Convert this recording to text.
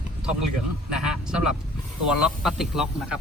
ทองเหลืองนะฮะสำหรับตัวล็อกพลาสติกล็อกนะครับ